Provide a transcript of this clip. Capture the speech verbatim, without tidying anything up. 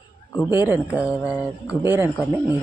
குபேரனுக்கு குபேரனுக்கு வந்து.